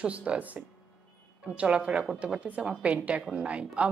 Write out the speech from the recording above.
সুস্থ আছি, আমি চলাফেরা করতে পারতেছি, আমার পেইনটা এখন নাই।